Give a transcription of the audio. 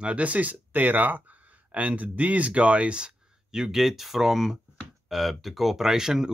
Now this is Terra, and these guys you get from the corporation.